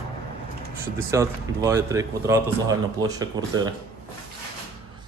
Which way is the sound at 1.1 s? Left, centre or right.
Centre.